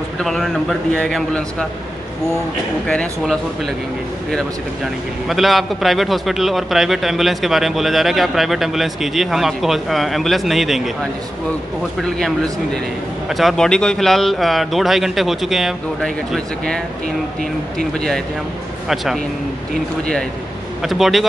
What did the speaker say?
Hospital वालों ने number दिया है कि एम्बुलेंस का, वो कह रहे हैं 1600 रुपये लगेंगे डेराबस्सी तक जाने के लिए। मतलब आपको प्राइवेट हॉस्पिटल और प्राइवेट एम्बुलेंस के बारे में बोला जा रहा है कि आप प्राइवेट एम्बुलेंस कीजिए, हम आपको एम्बुलेंस नहीं देंगे। हाँ जी, वो हॉस्पिटल की एम्बुलेंस नहीं दे रहे हैं। अच्छा, और बॉडी को भी फिलहाल 2-2.5 घंटे हो चुके हैं। 2-2.5 घंटे हो चुके हैं, 3 बजे आए थे हम। अच्छा। 3 बजे आए थे। अच्छा, बॉडी को।